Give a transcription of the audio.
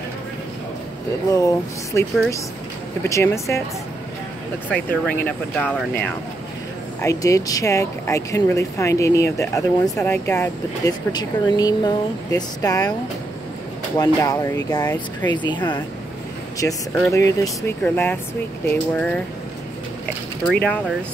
The little sleepers, the pajama sets, looks like they're ringing up $1 now. I did check. I couldn't really find any of the other ones that I got, but this particular Nemo, this style, $1, you guys. Crazy, huh? Just earlier this week or last week, they were $3.